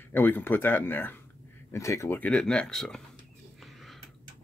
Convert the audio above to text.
And we can put that in there and take a look at it next. So.